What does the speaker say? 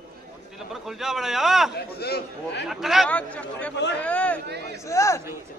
نمبر کھل جا بڑا یار۔